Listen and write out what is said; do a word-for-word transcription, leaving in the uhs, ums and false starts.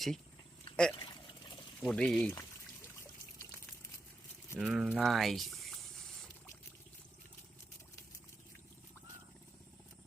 ওরে নাইস।